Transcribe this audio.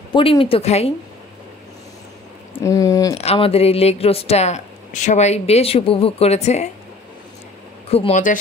পরিমিত খাই। আমাদের এই লেগ রোস্টটা সবাই বেশ উপভোগ করেছে, খুব মজার।